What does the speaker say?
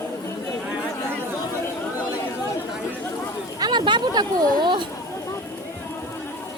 আমার বাবুটা কো?